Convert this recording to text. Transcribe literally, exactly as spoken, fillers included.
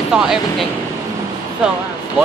Saw everything. So um,